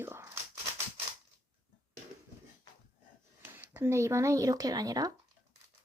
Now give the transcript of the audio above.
이거. 근데 이번엔 이렇게가 아니라.